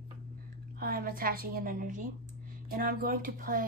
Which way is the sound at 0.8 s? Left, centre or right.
Right.